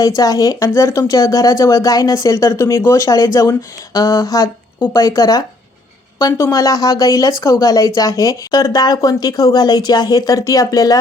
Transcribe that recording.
आहे. आणि जर तुमच्या घराजवळ गाय नसेल तर तुम्ही गोशाळेत जाऊन हा उपाय करा, पण तुम्हाला हा गाईलाच खाऊ घालायचा आहे. तर डाळ कोणती खाऊ घालायची आहे तर ती आपल्याला